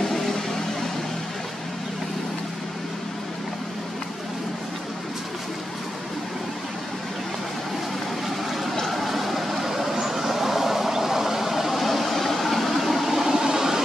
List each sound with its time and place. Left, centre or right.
8.7 s vehicle: centre